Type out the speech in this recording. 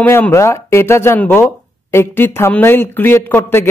আমরা এটা জানবো একটি থাম্বনেইল ক্রিয়েট করতে।